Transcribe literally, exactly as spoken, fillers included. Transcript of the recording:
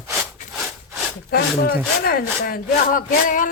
કંકોડો ચડે ને કાંઈ દેહો ઘેરે.